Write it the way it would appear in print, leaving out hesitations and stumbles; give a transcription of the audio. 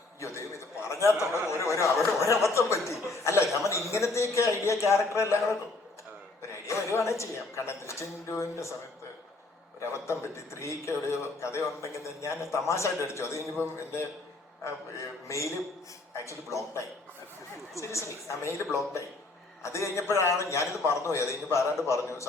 അയ്യോ ദൈവം, ഇത് പറഞ്ഞാൽ ഒരബദ്ധം പറ്റി. അല്ല, ഞാൻ പറഞ്ഞ ഇങ്ങനത്തെയൊക്കെ ഐഡിയ ക്യാരക്ടർ എല്ലാം കൂടെ ഒരു ഐഡിയ വരുവാണെങ്കിൽ ചെയ്യാം. കാരണം ദൃശ്യം 2-ന്റെ സമയത്ത് ഒരബദ്ധം പറ്റി. 3ക്ക് എവിടെയോ കഥയുണ്ടെങ്കിൽ ഞാൻ തമാശയായിട്ട് അടിച്ചു. അത് കഴിഞ്ഞപ്പം എന്റെ മെയില് ആക്ച്വലി ബ്ലോക്ക്ഡായി. സീരിയസ്ലി, ആ മെയിൽ ബ്ലോക്ക്ഡായി. അത് കഴിഞ്ഞപ്പോഴാണ് ഞാനിത് മറന്നുപോയി. അത് കഴിഞ്ഞപ്പോൾ ആരാണ്ട് പറഞ്ഞു.